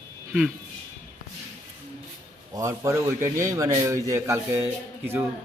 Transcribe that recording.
হুম। হওয়ার পরে ওইটা নিয়েই মানে ওই যে কালকে কিছু।